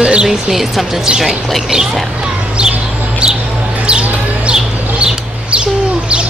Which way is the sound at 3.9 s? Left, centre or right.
Right.